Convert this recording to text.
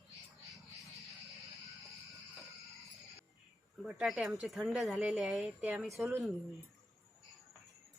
बटाटे आमचे थंड झालेले आहे, ते आम्ही सोलून घेऊया.